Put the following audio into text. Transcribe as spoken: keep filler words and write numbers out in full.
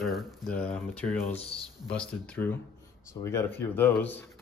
The materials busted through. So we got a few of those.